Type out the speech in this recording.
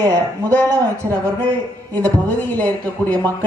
முதலமைச்சர் அவர்கள் இந்த பகுதியில் இருக்கக்கூடிய மக்கள்.